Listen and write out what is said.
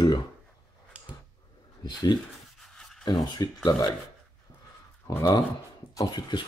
Ici. Et ensuite la bague. Voilà. Ensuite, qu'est-ce